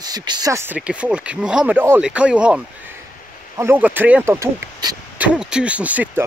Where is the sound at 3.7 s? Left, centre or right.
Right.